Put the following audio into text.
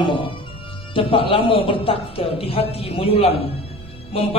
Tempat lama bertakhta di hati menyulang.